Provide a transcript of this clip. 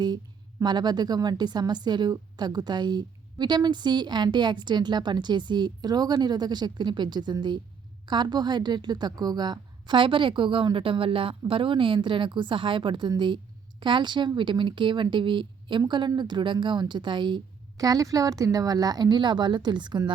మలబద్ధకం వంటి సమస్యలు తగ్గుతాయి. Vitamin C anti ఆక్సిడెంట్లా పనిచేసి రోగనిరోధక శక్తిని పెంచుతుంది. కార్బోహైడ్రేట్లు తక్కువగా, ఫైబర్ ఎక్కువగా ఉండటం వల్ల బరువు నియంత్రణకు సహాయపడుతుంది. Calcium, vitamin K వంటివి ఎముకలను దృఢంగా ఉంచుతాయి. కాలీఫ్లవర్ తినడం వల్ల ఎన్ని లాభాలో తెలుసుకుందాం.